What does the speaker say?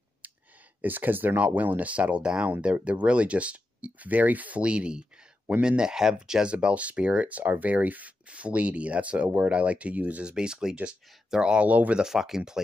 Is because they're not willing to settle down. They're really just very fleety. Women that have Jezebel spirits are very fleety. That's a word I like to use, is basically just they're all over the fucking place.